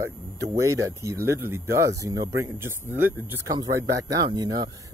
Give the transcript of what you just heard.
The way that he literally does, you know, just comes right back down, you know.